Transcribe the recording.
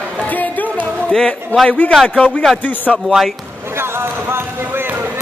Can't do nothing. Yeah, White, we gotta go. We gotta do something, White.